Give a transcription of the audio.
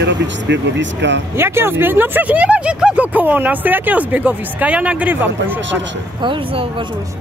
Robić zbiegowiska. Jakiego zbiegowiska? No przecież nie ma nikogo koło nas, to jakiego zbiegowiska? Ja nagrywam, proszę pana. To już zauważyłeś.